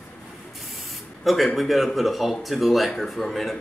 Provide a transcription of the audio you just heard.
Okay, we got to put a halt to the lacquer for a minute.